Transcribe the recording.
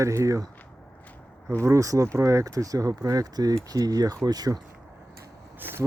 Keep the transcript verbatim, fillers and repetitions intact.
Енергію в русло проекту, цього проекту, який я хочу.